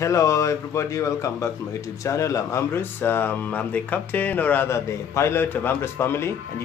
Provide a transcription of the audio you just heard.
Hello everybody, welcome back to my YouTube channel. I'm Ambrose. I'm the captain, or rather the pilot of Ambrose Family. And